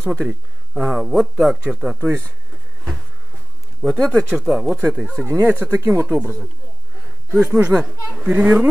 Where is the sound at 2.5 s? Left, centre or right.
Centre.